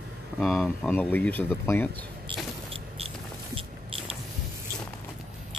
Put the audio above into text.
On the leaves of the plants.